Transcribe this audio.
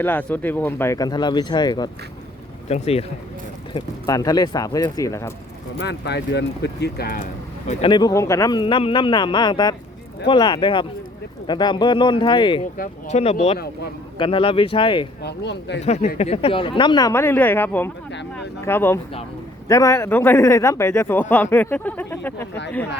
ล่าสุดที่พวกผมไปกันทรวิชัยก็ จังสี่ ป่านทะเลสาบก็จังสี่แหละครับ ประมาณปลายเดือนพฤศจิกา อันนี้พวกผมกับน้ำมาตั้งแต่โคราชเลยครับ ตั้งแต่อำเภอโนนไทย ชนบท กันทรวิชัย ออกร่วงใกล้เก็บเกี่ยวแล้ว น้ำมาเรื่อยๆครับผม ครับผม จากนั้นตรงไปเลยน้ำไปจะโสความ หลาย